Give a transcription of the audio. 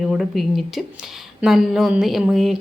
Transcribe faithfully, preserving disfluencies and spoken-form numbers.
കൂടെ പിഴിഞ്ഞിട്ട് നല്ല ഒന്ന് നമ്മൾ.